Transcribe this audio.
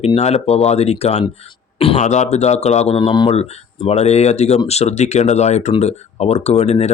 പിന്നാലെ പോവാതിരിക്കാൻ മാതാപിതാക്കളാകുന്ന നമ്മൾ വളരെയധികം ശ്രദ്ധിക്കേണ്ടതായിട്ടുണ്ട്. അവർക്ക് വേണ്ടി.